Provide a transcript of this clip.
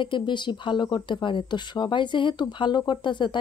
থেকে বেশি ভালো করতে পারে। তো সবাই যেহেতু ভালো করতেছে, তাই।